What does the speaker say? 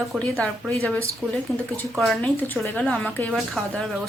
করিয়ে তারপরেই যাবে স্কুলে, কিন্তু কিছু করার নেই, তো চলে গেল। আমাকে এবার খাওয়া দাওয়ার ব্যবস্থা।